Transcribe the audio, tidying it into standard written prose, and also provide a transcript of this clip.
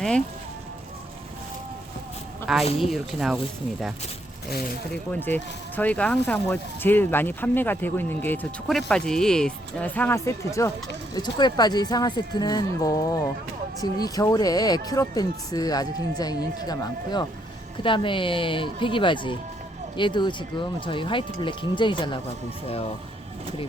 네. 아이 이렇게 나오고 있습니다. 예, 그리고 이제 저희가 항상 뭐 제일 많이 판매가 되고 있는 게 저 초콜릿 바지 상하 세트죠. 이 초콜릿 바지 상하 세트는 뭐 지금 이 겨울에 큐롯 팬츠 아주 굉장히 인기가 많고요. 그 다음에 배기 바지 얘도 지금 저희 화이트 블랙 굉장히 잘 나가고 있어요. 그리고